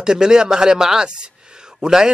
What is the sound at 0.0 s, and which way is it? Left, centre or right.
A man's voice, centre.